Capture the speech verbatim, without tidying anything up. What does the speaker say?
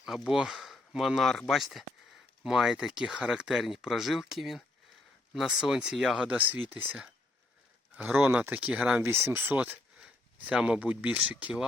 Або монарх, бачите, має такі характерні прожилки він на сонці, ягода світиться. Грона такі грам вісімсот, ця, мабуть, більше кіла.